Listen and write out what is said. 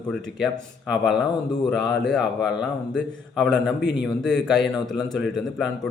போட்டுட்ருக்கியா? அவெல்லாம் வந்து ஒரு ஆள், அவெல்லாம் வந்து அவளை நம்பி நீ வந்து கையை நவுத்தலான்னு சொல்லிட்டு வந்து பிளான் போட்டு.